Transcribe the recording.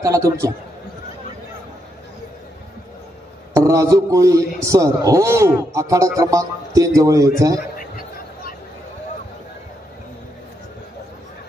चला तुमच्या. राजू कोळी सर. हो. आखाडा क्रमांक 3 जवळ यायचं आहे.